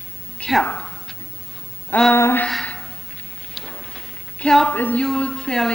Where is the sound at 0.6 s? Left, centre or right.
Left.